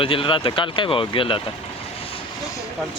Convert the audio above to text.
रोजीला राहतं. काल काय भाव गेला आता? काल.